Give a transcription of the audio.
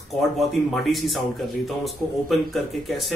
cord बहुत ही muddy सी sound कर रही है, तो हम उसको ओपन करके कैसे